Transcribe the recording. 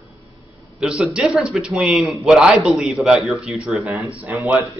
There's a difference between what I believe about your future events and what